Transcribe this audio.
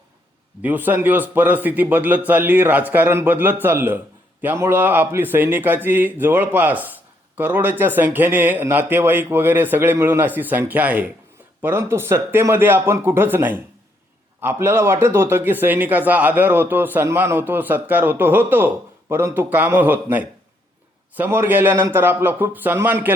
दिवसेंदिवस परिस्थिती बदलत चालली, राजकारण बदलत चाललं. त्यामुळं आपली सैनिकाची जवळपास करोडोच्या संख्येने नातेवाईक वगैरे सगळे मिळून अशी संख्या आहे, परंतु सत्तेमध्ये आपण कुठंच नाही. आपल्याला वाटत होतं की सैनिकाचा आदर होतो, सन्मान होतो, सत्कार होतो, होतो, परंतु कामं होत नाहीत. समोर गेल्यानंतर आपला खूप सन्मान केला.